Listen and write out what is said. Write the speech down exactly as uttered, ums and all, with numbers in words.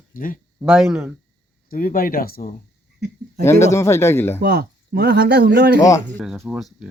By non. তুমি পাই ডাকছো। এন্ডা তুমি ফাইটা গিলা। বাহ, মই খান্দা শুনলে মানে। ও।